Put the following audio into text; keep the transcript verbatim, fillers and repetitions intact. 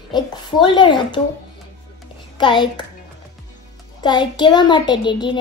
એક ફોલ્ડર હતું કાંઈક કાંઈક કહેવા માટે ડેડીને.